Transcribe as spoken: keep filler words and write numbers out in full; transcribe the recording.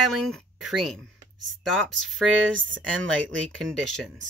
Styling cream. Stops frizz and lightly conditions.